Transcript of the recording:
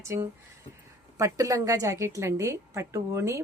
పట్టు లంగా జాకెట్లు అండి, పట్టు ఓణి.